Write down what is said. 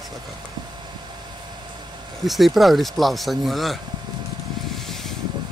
Svakako. Vi ste i pravili splav sa njim. Ma da.